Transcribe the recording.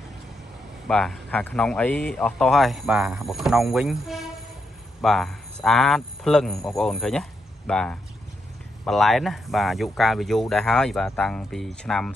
បាទខាងក្នុងអីអស់តោះហើយបាទបើក្នុងវិញបាទស្អាតភ្លឹងបងប្អូនឃើញទេបាទបន្លែនណាបាទអាយុកាលវាយូរដែរហើយបាទតាំងពីឆ្នាំ។